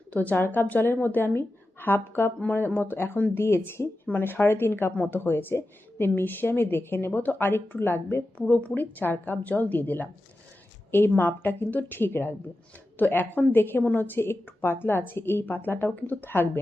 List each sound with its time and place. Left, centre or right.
0.1 s a woman's voice: left
11.2 s a woman's voice: left